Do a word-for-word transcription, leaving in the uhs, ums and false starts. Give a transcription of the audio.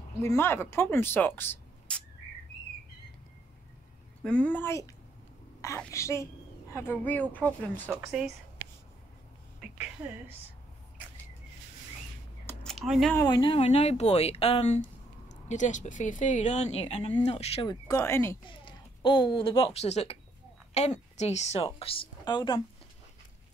We might have a problem, Socks. We might actually have a real problem, Socksies. Because I know, I know, I know, boy. Um, you're desperate for your food, aren't you? And I'm not sure we've got any. All the boxes look empty, Socks. Hold on.